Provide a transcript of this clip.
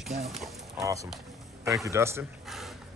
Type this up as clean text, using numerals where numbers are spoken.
Go. Awesome. Thank you, Dustin.